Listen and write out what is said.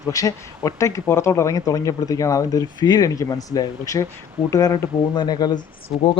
പക്ഷേ ഒറ്റയ്ക്ക് പുറത്തോട്ട് ഇറങ്ങി തുടങ്ങിയപ്പോഴത്തേക്കാണ് അതിന്റെ ഒരു ഫീൽ എനിക്ക് മനസ്സിലായത്. പക്ഷേ കൂട്ടുകാരായിട്ട് പോകുന്നതിനേക്കാൾ സുഖമൊക്കെ.